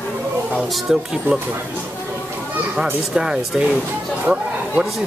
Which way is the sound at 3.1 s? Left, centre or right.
Centre.